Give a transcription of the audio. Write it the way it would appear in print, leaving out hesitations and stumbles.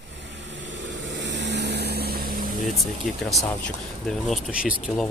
Дивіться, який красавчик. 96 кВт.